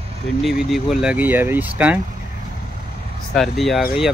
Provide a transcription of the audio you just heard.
भिंडी भी देखो लगी है इस टाइम, सर्दी आ गई। अब।